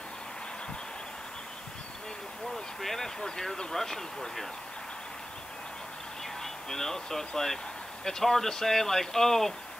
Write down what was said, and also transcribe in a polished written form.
I mean, before the Spanish were here, the Russians were here. You know, so it's like, it's hard to say like, oh,